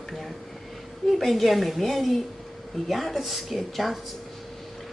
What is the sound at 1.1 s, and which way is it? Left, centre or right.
Speech, centre.